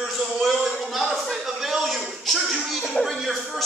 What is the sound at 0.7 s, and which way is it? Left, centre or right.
A man's voice, centre.